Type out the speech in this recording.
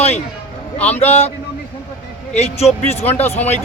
আমরা এই 24 ঘন্টা সময়।